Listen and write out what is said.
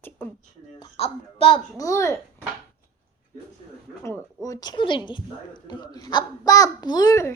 지금 아빠 물. 친구들이 있어. 아빠 물.